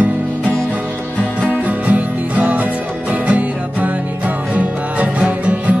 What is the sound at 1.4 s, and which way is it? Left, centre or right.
Music, right.